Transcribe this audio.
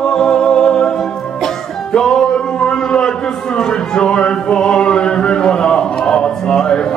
God would like us to be joyful, even when our hearts lie.